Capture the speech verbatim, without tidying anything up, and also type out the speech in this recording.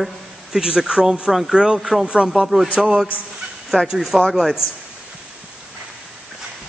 Features a chrome front grille, chrome front bumper with tow hooks, factory fog lights.